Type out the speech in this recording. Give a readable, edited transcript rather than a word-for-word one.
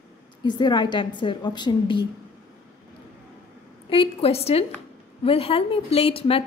Is the right answer, option D. Eighth question. Wilhelmy plate method.